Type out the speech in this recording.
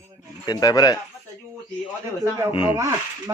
เป็นไปบ่ได้ มันจะอยู่ที่ออเดอร์สั่ง เอาเข้ามา